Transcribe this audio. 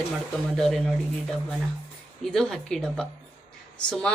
ಮಾಡ್ಕೊಂಬಂದವ್ರೆ ನೋಡಿ ಈ ಡಬ್ಬನ. ಇದು ಅಕ್ಕಿ ಡಬ್ಬ. ಸುಮಾರು.